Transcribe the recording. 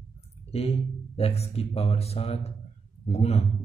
a x की power 7 गुणा।